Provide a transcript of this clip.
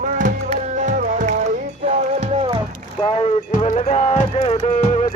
माई वल्लभा राईच्या वल्लभा बाई वल्लभा जय देव.